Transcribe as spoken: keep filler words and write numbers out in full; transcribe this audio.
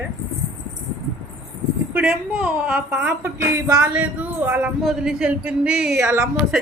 ఇప్పుడేమో ఆ పాపకి బాగాలేదు, వాళ్ళ అమ్మ వదిలేసి వెళ్ళిపోయింది, వాళ్ళ అమ్మ.